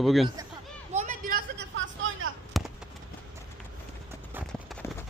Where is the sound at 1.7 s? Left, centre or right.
Right.